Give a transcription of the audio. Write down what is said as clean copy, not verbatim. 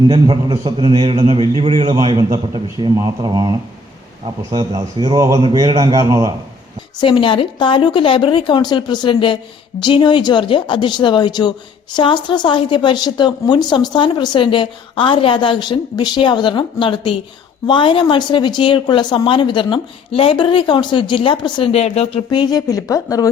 Indian ഫെഡറലിസത്തിന് നേരിടുന്ന വെല്ലുവിളികളുമായി ബന്ധപ്പെട്ട വിഷയം മാത്രമാണ് ആ പുസ്തകത്തിൽ. അത് സീറോ അവർ എന്ന് പേരിടാൻ കാരണം അതാണ്. സെമിനാറിൽ taluk library council president Jinoy George അധ്യക്ഷത വഹിച്ചു. ശാസ്ത്ര സാഹിത്യ പരിഷത്ത് മുൻ സംസ്ഥാന പ്രസിഡന്റ് ആർ രാധാകൃഷ്ണൻ വിഷയാവതരണം നടത്തി. വായനാ മത്സര വിജയികൾക്കുള്ള സമ്മാന വിതരണം ലൈബ്രറി കൌൺസിൽ ജില്ലാ president doctor P J Philip നിർവഹിച്ചു.